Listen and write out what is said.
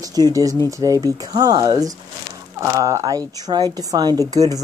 To do Disney today because I tried to find a good